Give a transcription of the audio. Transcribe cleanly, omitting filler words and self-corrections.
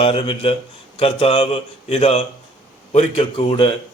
സാരമില്ല, കർത്താവ് ഇതാ ഒരിക്കൽ കൂടെ.